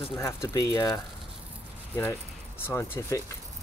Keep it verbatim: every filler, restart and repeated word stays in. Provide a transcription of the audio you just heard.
Doesn't have to be, uh, you know, scientific.